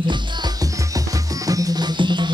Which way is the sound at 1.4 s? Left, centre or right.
Right.